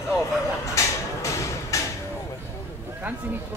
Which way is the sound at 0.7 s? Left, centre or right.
Left.